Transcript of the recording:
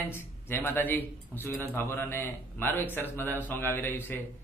જય માતાજી, હું છું વિનોદ ભાભોર અને મારું એક સરસ મજાનું સોંગ આવી રહ્યું છે.